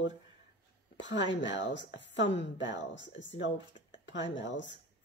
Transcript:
Pie Thumb Bells. It's an old Pie.